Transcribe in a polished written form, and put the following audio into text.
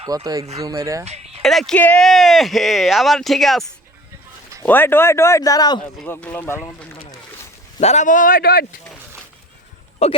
কত এক জুম এটা? এটা কে আবার? ঠিক আছে, wait wait wait, দাঁড়াও। ভালো মতন। দাঁড়াও বাবা, ওয়েট ওয়েট। ওকে।